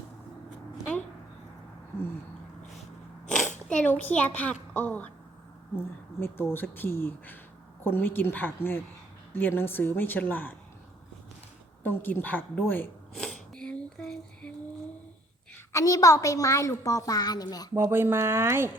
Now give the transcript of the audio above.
แต่หนูเคลียร์ผักออก ไม่โตสักที คนไม่กินผักเนี่ย เรียนหนังสือไม่ฉลาด ต้องกินผักด้วย อันนี้บอไปไม้หรือปอปลาเนี่ยแม่ บอใบไม้